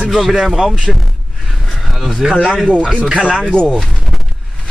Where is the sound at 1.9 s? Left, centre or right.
Centre.